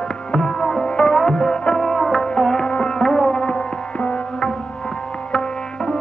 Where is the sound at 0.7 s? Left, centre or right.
Left.